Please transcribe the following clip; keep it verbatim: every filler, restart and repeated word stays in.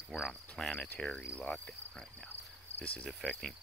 We're on a planetary lockdown right now. This is affecting